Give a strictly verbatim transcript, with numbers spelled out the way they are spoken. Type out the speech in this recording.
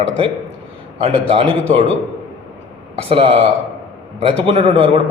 పడతాయి. అండ్ దానికి తోడు అసలు బ్రతుకున్నటువంటి వారు కూడా.